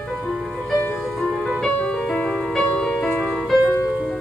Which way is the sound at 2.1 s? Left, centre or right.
Left.